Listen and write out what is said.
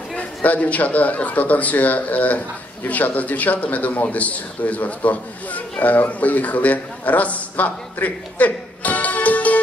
Та, дівчата, хто танцює, дівчата з дівчатами, домовитись, хто із вас хто. Поїхали. Раз, два, три.